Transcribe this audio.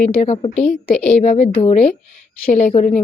প্রিন্টের কাপড়টি। তো এইভাবে ধরে সেলাই করে নিব।